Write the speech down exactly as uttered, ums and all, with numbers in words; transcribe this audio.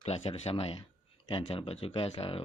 belajar bersama ya. Dan jangan lupa juga selalu.